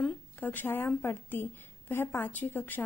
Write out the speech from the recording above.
कक्षायां पठति, वह पांचवी कक्षा।